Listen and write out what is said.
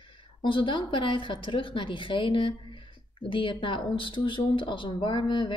Onze dankbaarheid gaat terug naar diegene die het naar ons toezond als een warme,